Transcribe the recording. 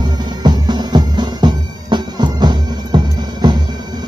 (no speech)